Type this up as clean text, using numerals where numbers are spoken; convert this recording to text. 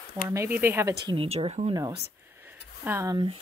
Or maybe they have a teenager, who knows.